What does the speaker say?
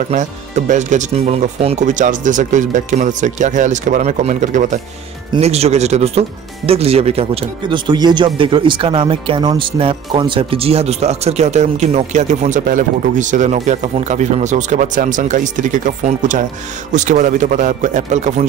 रखना है तो बेस्ट गैजेट में बोलूँगा फ़ोन को भी चार्ज दे सकते हो इस बैग की मदद से। क्या ख्याल इसके बारे में कमेंट करके बताएं। नेक्स्ट जो गैजेट है दोस्तों देख लीजिए अभी क्या कुछ है। दोस्तों ये जो आप देख रहे हो इसका नाम है Canon snap concept. जी हाँ दोस्तों, अक्सर क्या होता है हम कि नोकिया के फ़ोन से पहले फोटो खींचते थे, नोकिया का फ़ोन काफ़ी फेमस है। उसके बाद सैमसंग का इस तरीके का फ़ोन कुछ आया, उसके बाद अभी तो पता है आपको एप्पल का फ़ोन।